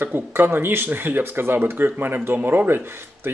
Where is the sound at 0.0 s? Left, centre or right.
Right.